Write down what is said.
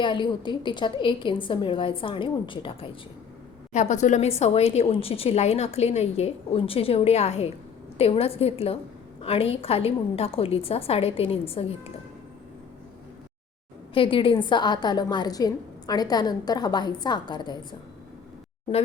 आली होती तिच्यात 1 इंच मिळवायचा आणि उंची टाकायची. ह्या बाजूला मी सवयीने उंचीची लाईन आखली नाही आहे. उंची जेवढी आहे तेवढंच घेतलं आणि खाली मुंढा खोलीचा 3.5 इंच घेतलं. हे 1.5 इंच आत आलं मार्जिन आणि त्यानंतर हा बाहीचा आकार द्यायचा.